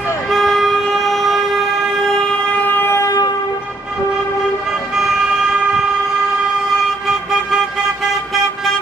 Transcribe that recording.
(no speech)